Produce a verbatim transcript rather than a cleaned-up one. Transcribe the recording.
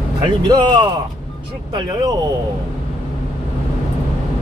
달립니다. 쭉 달려요.